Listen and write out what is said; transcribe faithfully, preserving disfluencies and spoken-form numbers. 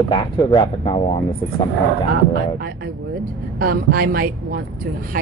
Back to a graphic novel on this at some point down the road? Uh, I, I, I would. Um, I might want to.